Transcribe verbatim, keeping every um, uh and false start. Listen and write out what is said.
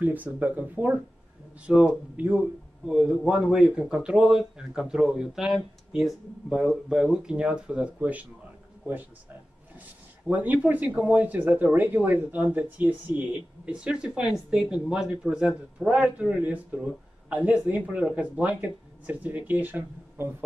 Flips it back and forth. So you, uh, one way you can control it and control your time is by, by looking out for that question mark, question sign. When importing commodities that are regulated under T S C A, a certifying statement must be presented prior to release through, unless the importer has blanket certification on file.